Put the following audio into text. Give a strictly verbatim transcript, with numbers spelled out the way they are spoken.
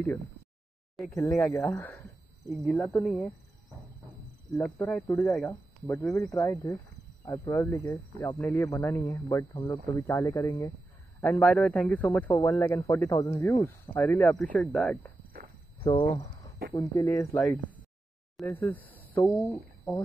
ये खेलने का क्या, ये गीला तो नहीं है, लग तो रहा है टूट जाएगा, but we will try this. I probably guess ये अपने लिए बना नहीं है, बट हम लोग तो भी चाले करेंगे। And by the way, thank you so much for one lakh and forty thousand views, I really appreciate that. So उनके लिए slide. Place is so.